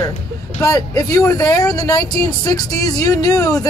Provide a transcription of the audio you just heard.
But if you were there in the 1960s, you knew that.